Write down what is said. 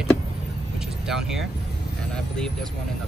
Which is down here, and I believe there's one in the